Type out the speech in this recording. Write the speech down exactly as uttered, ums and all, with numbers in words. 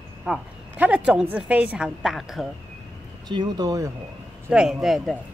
哦，它的种子非常大颗，几乎都会活。对对对。